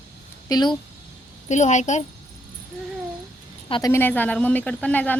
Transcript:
पिलू, पिलू, हाय कर. आता मी नाही जाणार, मम्मीकडे पण नाही जाणार.